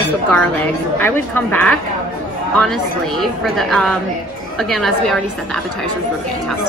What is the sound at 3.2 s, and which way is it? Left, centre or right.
A woman's voice, centre.